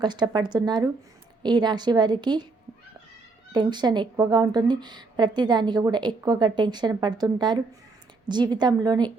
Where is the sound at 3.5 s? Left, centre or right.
Centre.